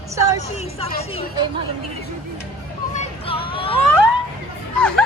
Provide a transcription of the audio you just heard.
Sakshi, Sakshi.